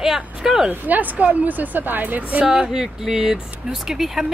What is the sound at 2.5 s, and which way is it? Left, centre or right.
A woman's voice, centre.